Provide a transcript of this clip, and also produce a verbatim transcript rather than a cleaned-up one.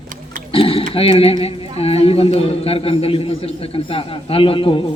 ಹಾಗೆಯೇ ಆ, ಈ ಒಂದು ಕಾರ್ಯಕ್ರಮದಲ್ಲಿ ಉಪಸ್ಥಿತರಿರ್ತಕ್ಕಂಥ ತಾಲೂಕು.